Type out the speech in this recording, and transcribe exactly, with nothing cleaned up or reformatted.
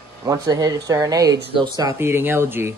Once they hit a certain age, they'll stop eating algae.